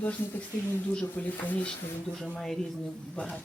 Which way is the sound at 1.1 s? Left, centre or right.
Left.